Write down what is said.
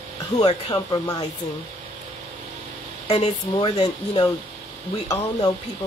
who are compromising. And it's more than, you know, we all know people.